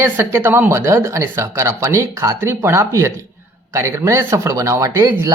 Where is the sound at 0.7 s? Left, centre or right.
Right.